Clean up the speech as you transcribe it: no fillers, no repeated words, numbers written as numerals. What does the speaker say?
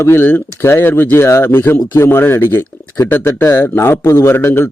KR Vijaya மிக முக்கியமான நடிகை. கிட்டத்தட்ட 40 வருடங்கள்.